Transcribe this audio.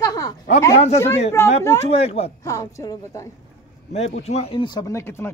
कहाँ? अब ध्यान से सुनिए, मैं पूछूंगा एक बात। हाँ चलो बताएं। मैं पूछूंगा इन सब ने कितना।